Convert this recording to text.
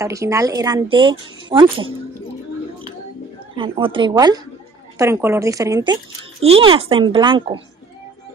La original eran de 11. Otra igual, pero en color diferente. Y hasta en blanco.